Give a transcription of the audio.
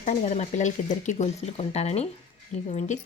చెప్పాను కదా మా పిల్లలకి ఇద్దరికి గొలుసులు కొంటానని. ఇదిగోండి.